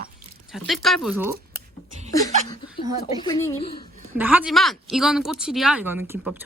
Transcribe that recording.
자, 때깔 보소. 오프닝임. 근데 하지만 이거는 꼬치리야, 이거는 김밥.